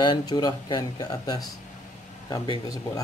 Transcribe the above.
Dan curahkan ke atas kambing tersebut lah.